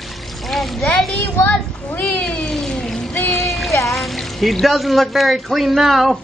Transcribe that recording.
And then he was clean. The end. He doesn't look very clean now.